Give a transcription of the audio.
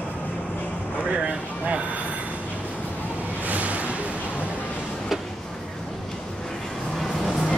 Over here, Ann. Now.